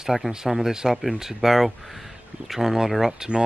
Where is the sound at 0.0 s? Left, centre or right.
Centre.